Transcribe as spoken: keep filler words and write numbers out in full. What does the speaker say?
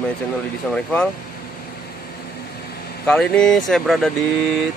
My channel Didi Sang Rival. Kali ini saya berada di